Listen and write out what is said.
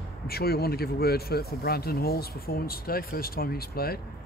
I'm sure you'll want to give a word for Brandon Hall's performance today, first time he's played.